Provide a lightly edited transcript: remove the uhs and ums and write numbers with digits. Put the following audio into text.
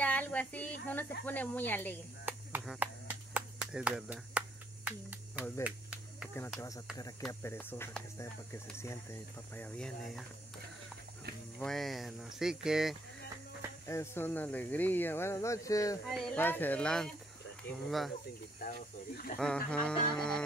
Algo así, uno se pone muy alegre. Ajá, es verdad. Sí. Osbel, ¿por qué no te vas a traer aquí a Perezosa que está para que se siente? Mi papá ya viene ya. Bueno, así que es una alegría. Buenas noches. Adelante. Pase adelante. Va. Los invitados ahorita. Ajá.